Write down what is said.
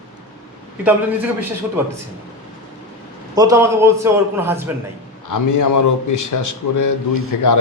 কিন্তু আমি তো নিজেকে বিশ্বাস করতে পারতেছি না। ও তো আমাকে বলছে ওর কোনো হাজব্যান্ড নাই। আমি আমার অফিস শেষ করে 2 থেকে 2.5।